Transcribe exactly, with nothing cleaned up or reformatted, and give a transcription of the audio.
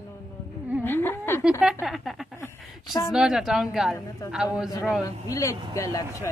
No, no, no. She's not a town girl. I'm not a town I was girl. I'm wrong. a village girl, actually.